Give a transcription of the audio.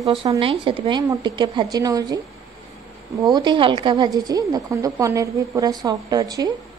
ପସନ୍ଦ ନାହିଁ, ସେଥିପାଇଁ ମୁଁ ଟିକେ ଭାଜି ନେଉଛି। ବହୁତ ହି ହାଲକା ଭାଜିଛି। ଦେଖନ୍ତୁ, ପନିର ବି ପୁରା ସଫ୍ଟ ଅଛି।